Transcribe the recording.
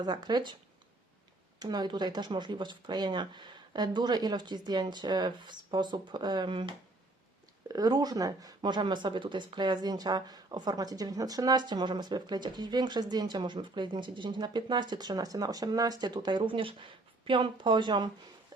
Zakryć. No i tutaj też możliwość wklejenia dużej ilości zdjęć w sposób różny. Możemy sobie tutaj wklejać zdjęcia o formacie 9 na 13, możemy sobie wkleić jakieś większe zdjęcie, możemy wkleić zdjęcie 10 na 15, 13 na 18, tutaj również w pion, poziom.